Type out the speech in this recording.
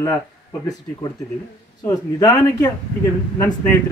Publicity ಕೊಡ್ತಿದ್ದೀವಿ. So ನಿಧಾನಕ್ಕೆ ಈಗ ನನ್ನ ಸ್ನೇಹಿತರು.